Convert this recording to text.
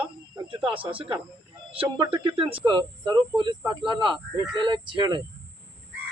आणि तिथं असं असं करा. 100% त्यांचं सर्व पोलीस पाटलांना भेटलेला एक छेड आहे.